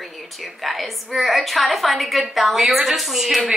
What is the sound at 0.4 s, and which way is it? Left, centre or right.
A woman's voice, centre.